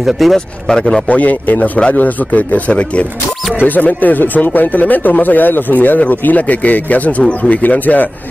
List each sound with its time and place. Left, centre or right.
0.0 s speech: centre
0.7 s speech: centre
1.0 s speech: left